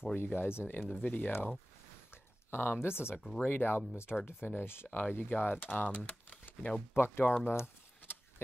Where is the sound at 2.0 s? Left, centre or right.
Left.